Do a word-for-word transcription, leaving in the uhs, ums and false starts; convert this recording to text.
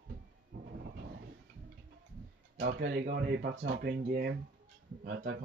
Donc là les gars, on est parti en pleine game. On attend.